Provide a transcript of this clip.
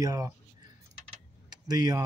The